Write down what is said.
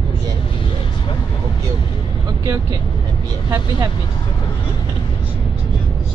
Happy. Okay. Okay. Happy. Happy happy.